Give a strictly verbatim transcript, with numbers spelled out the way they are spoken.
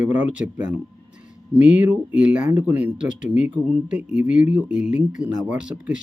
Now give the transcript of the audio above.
వివరాలు చెప్పాను. మీరు ఈ ల్యాండ్ కొనే ఇంట్రెస్ట్ మీకు ఉంటే ఈ వీడియో, ఈ లింక్ నా వాట్సాప్కి.